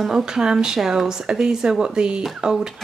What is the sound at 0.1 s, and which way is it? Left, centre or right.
Speech, centre.